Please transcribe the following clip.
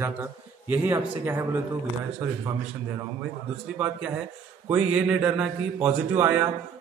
तक। यही आपसे क्या है बोले तो गुजारिश और इन्फॉर्मेशन दे रहा हूँ भाई। दूसरी बात क्या है, कोई ये नहीं डरना कि पॉजिटिव आया।